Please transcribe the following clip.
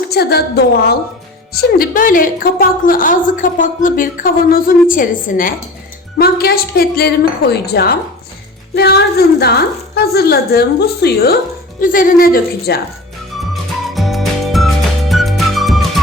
Oldukça da doğal. Şimdi böyle kapaklı, ağzı kapaklı bir kavanozun içerisine makyaj petlerimi koyacağım ve ardından hazırladığım bu suyu üzerine dökeceğim.